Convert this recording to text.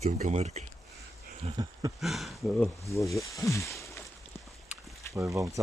Tę kamerkę. O Boże. Powiem wam,